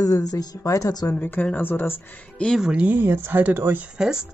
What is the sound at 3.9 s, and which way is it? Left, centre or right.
Speech, centre.